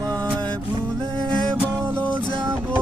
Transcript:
আমায় ভুলে বলো যাব।